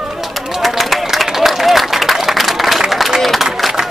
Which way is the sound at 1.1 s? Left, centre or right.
Centre.